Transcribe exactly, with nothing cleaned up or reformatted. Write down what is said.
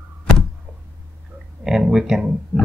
And we can